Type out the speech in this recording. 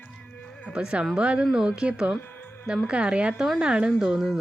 അപ്പോൾ സംഭവം അത് നോക്കിയപ്പം നമുക്ക് അറിയാത്തതുകൊണ്ടാണെന്ന് തോന്നുന്നു.